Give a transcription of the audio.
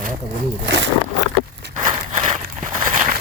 ก็บ่มีเด้อ